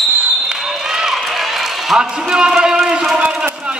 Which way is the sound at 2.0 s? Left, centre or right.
Centre.